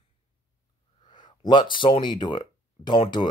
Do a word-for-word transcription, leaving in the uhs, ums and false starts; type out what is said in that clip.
Let Sony do it. Don't do it.